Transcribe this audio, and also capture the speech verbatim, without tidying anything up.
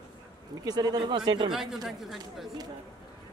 Mickey sir इधर देखो, centre में। Thank you thank you thank you.